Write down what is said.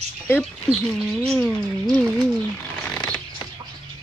อึ๊บอื้อหือ